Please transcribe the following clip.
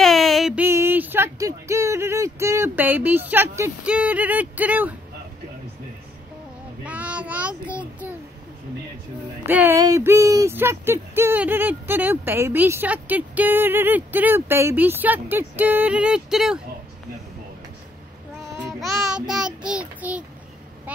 Baby shark do do do do do, baby shark do do do do do. Up goes this. Baby shark do do do do do, baby shark do do do do do, baby shark do do do do do. Hot never boils.